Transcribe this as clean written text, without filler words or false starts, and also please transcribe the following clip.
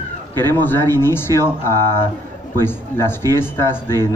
Queremos dar inicio a pues las fiestas de